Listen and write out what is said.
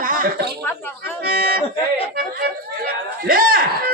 లే.